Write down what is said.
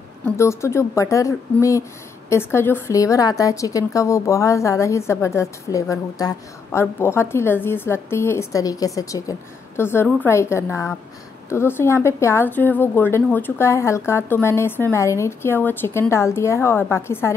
दोस्तों जो बटर में इसका जो फ्लेवर आता है चिकन का, वो बहुत ज़्यादा ही ज़बरदस्त फ्लेवर होता है और बहुत ही लजीज लगती है इस तरीके से चिकन, तो ज़रूर ट्राई करना आप। तो दोस्तों यहाँ पे प्याज जो है वो गोल्डन हो चुका है हल्का, तो मैंने इसमें मैरिनेट किया हुआ चिकन डाल दिया है और बाकी सारे।